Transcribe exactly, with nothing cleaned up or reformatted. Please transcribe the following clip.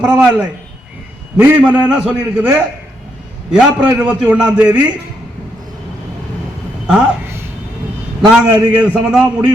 பரவாயில்லை. நீதிமன்றம் என்ன சொல்லியிருக்குது? ஏப்ரல் இருபத்தி ஒண்ணாம் தேதி நாங்கள் நீங்கள் இது சம்பந்தமாக முடிவு.